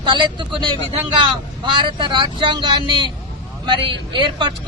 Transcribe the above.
తలెత్తుకునే విధంగా భారత రాజ్యాంగాన్ని మరి ఏర్పరచుకు.